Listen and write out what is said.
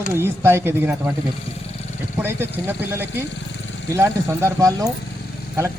ఈ స్థాయికి ఎదిగినటువంటి వ్యక్తి. ఎప్పుడైతే చిన్నపిల్లలకి ఇలాంటి సందర్భాల్లో కలెక్టర్.